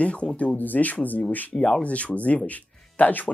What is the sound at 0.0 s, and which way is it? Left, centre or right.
Speech, left.